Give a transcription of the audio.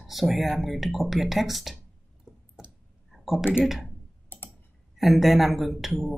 So here I'm going to copy a text, copied it, and then I'm going to